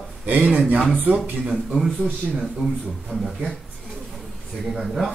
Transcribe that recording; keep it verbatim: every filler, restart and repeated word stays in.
A는 양수, B는 음수, C는 음수. 답 몇 개? 세 개가 아니라.